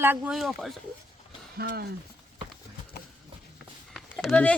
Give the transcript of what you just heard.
লাগবে ওই অপারেশন। এবারে।